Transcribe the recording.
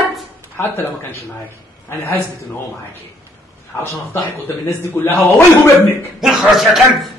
حتى لو ما كانش معاكي أنا هثبت ان هو معاكي علشان افضحك قدام الناس دي كلها واولهم ابنك. اخرس يا كلب.